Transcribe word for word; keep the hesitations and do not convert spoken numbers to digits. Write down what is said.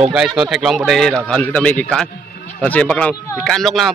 Oh guys, no thek long bode la than sita me ki kan. Ta se paklang ki kan lok lang.